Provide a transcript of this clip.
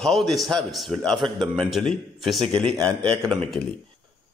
How these habits will affect them mentally, physically and academically.